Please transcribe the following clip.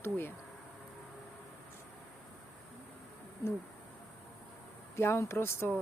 Ну, я вам просто.